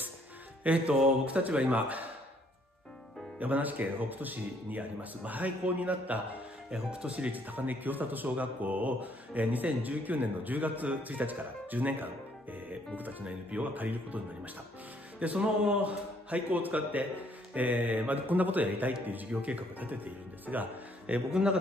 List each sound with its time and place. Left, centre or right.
0.7 s a man's voice: right
3.3 s speech: right
13.2 s speech: right
21.3 s a man's voice: centre